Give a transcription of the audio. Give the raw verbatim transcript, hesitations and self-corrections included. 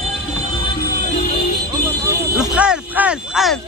الفقيه الفقيه الفقيه.